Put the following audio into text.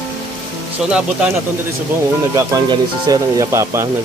So naabutan naton diri subong, oh, nagakuan gani si sir ang iya papa.